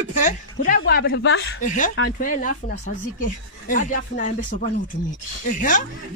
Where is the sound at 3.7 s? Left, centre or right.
Left.